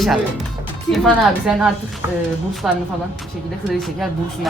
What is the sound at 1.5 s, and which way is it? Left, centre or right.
Speech, centre.